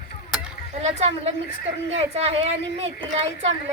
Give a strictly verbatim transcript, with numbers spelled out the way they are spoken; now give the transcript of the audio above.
त्याला चांगलं मिक्स करून घ्यायचं आहे आणि मेथीलाही चांगलं.